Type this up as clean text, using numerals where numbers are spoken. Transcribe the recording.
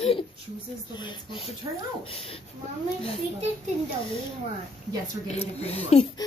Chooses the way it's supposed to turn out. Mommy, we did the green one. Yes, we're getting the green one.